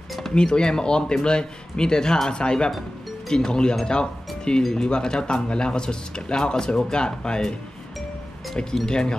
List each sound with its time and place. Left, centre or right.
0.3 s speech: left
8.8 s speech: centre